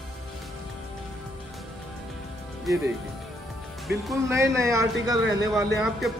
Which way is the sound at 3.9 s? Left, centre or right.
Centre.